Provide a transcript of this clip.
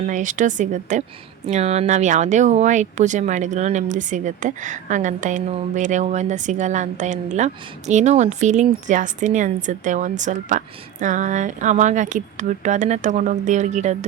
ಎಷ್ಟೋ ಸಿಗುತ್ತೆ. ನಾವು ಯಾವುದೇ ಹೂವು ಇಟ್ಟು ಪೂಜೆ ಮಾಡಿದ್ರೂ ನೆಮ್ಮದಿ ಸಿಗುತ್ತೆ. ಹಾಗಂತ ಏನು ಬೇರೆ ಹೂವಿಂದ ಸಿಗಲ್ಲ ಅಂತ ಏನಿಲ್ಲ. ಏನೋ ಒಂದು ಫೀಲಿಂಗ್ ಜಾಸ್ತಿನೇ ಅನಿಸುತ್ತೆ ಒಂದು ಸ್ವಲ್ಪ. ಆವಾಗ ಕಿತ್ಬಿಟ್ಟು ಅದನ್ನು ತೊಗೊಂಡೋಗಿ ದೇವ್ರಿಗೆ ಇಡೋದು.